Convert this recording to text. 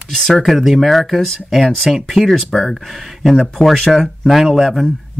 Circuit of the Americas and St. Petersburg in the Porsche 911.